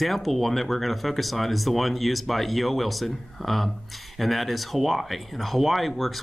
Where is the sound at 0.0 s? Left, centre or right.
Centre.